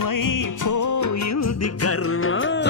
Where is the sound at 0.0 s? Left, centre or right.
Left.